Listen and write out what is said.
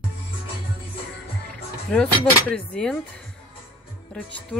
Vreau să vă prezint răcitura.